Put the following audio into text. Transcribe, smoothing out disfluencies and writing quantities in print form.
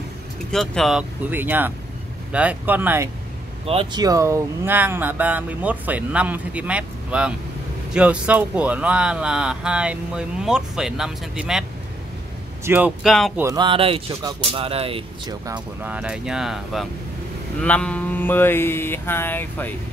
Kích thước cho quý vị nha. Đấy, con này có chiều ngang là 31,5 cm. Vâng. Chiều sâu của loa là 21,5 cm. Chiều cao của loa đây, chiều cao của loa đây, chiều cao của loa đây nha. Vâng. 52,